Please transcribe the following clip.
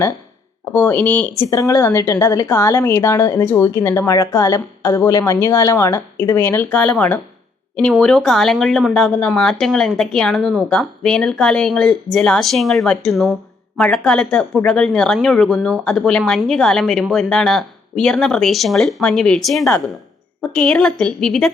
അപ്പോൾ ഇനി ചിത്രങ്ങൾ തന്നിട്ടുണ്ട്, അതിൽ കാലം ഏതാണ് എന്ന് ചോദിക്കുന്നുണ്ട്. മഴക്കാലം, അതുപോലെ മഞ്ഞുകാലമാണ്, ഇത് വേനൽക്കാലമാണ്. ഇനി ഓരോ കാലങ്ങളിലും ഉണ്ടാകുന്ന മാറ്റങ്ങൾ എന്തൊക്കെയാണെന്ന് നോക്കാം. വേനൽക്കാലങ്ങളിൽ ജലാശയങ്ങൾ വറ്റുന്നു, മഴക്കാലത്ത് പുഴകൾ നിറഞ്ഞൊഴുകുന്നു, അതുപോലെ മഞ്ഞുകാലം വരുമ്പോൾ എന്താണ്? ഉയർന്ന പ്രദേശങ്ങളിൽ മഞ്ഞുവീഴ്ചയുണ്ടാകുന്നു. അപ്പോൾ കേരളത്തിൽ വിവിധ